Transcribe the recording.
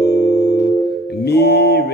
Mi.